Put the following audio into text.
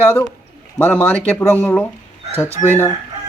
కాదు, మన మాణిక్యపురంలో చచ్చిపోయిన